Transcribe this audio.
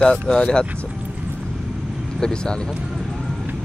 Kita lihat, kita bisa lihat.